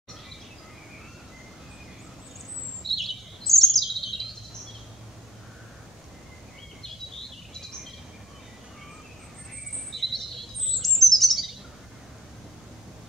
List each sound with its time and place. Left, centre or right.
2.8 s bird vocalization: centre
6.8 s bird: centre
9.8 s bird vocalization: centre